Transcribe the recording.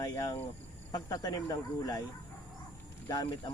Ay ang pagtatanim ng gulay gamit ang